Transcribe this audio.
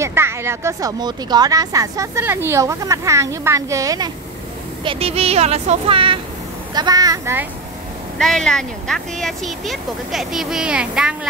Hiện tại là cơ sở 1 thì có đang sản xuất rất là nhiều các cái mặt hàng như bàn ghế này, kệ tivi hoặc là sofa, cả ba đấy. Đây là những các cái chi tiết của cái kệ tivi này đang.